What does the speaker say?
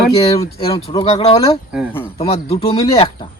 এরকম ছোট কাঁকড়া হলে তোমার দুটো মিলে একটা।